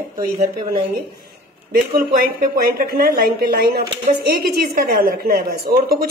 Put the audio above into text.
तो इधर पे बनाएंगे, बिल्कुल पॉइंट पे पॉइंट रखना है, लाइन पे लाइन, आपने बस एक ही चीज का ध्यान रखना है बस, और तो कुछ।